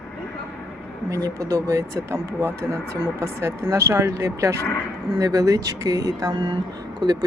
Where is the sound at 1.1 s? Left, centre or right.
Right.